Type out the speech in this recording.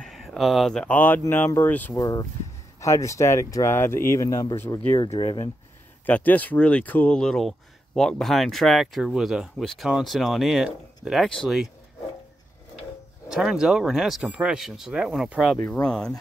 The odd numbers were hydrostatic drive. The even numbers were gear driven. Got this really cool little walk behind tractor with a Wisconsin on it that actually turns over and has compression, so that one will probably run.